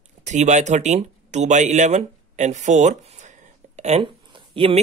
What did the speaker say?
3/13, 2/11 and 4, and ये।